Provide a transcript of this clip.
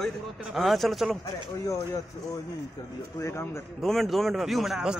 हाँ चलो चलो। अरे ओ यो यो ओ नहीं कर दियो, तू एक काम कर। 2 मिनट, 2 मिनट में बस।